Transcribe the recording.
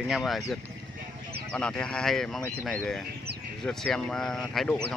Anh em là rượt con nào thấy hay hay mang lên trên này để rượt xem thái độ.